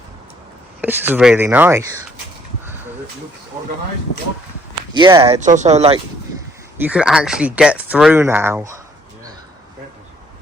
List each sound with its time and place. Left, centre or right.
0.8 s speech: centre
4.9 s speech: centre
6.8 s speech: centre